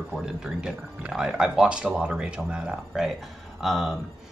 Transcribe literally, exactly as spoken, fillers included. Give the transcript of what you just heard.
Recorded during dinner. You know, I, I've watched a lot of Rachel Maddow, right? Um,